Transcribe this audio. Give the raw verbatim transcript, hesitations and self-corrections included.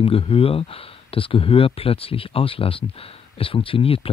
Gehör das Gehör plötzlich auslassen. Es funktioniert.